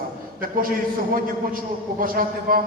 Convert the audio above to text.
Також я і сьогодні хочу побажати вам.